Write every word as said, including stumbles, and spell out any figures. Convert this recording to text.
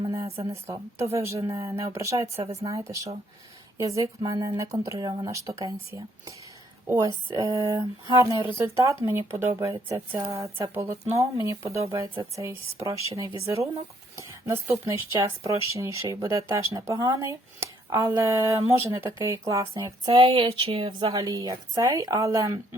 Мене занесло. То ви вже не, не ображайтеся, ви знаєте, що язик в мене неконтрольована штукенція. Ось, е, гарний результат, мені подобається ця, це полотно, мені подобається цей спрощений візерунок. Наступний ще спрощеніший буде теж непоганий, але може не такий класний, як цей, чи взагалі як цей, але.